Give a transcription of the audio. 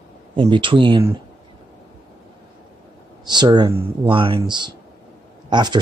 In between certain lines, after